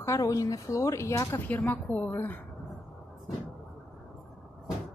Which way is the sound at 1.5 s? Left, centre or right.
Centre.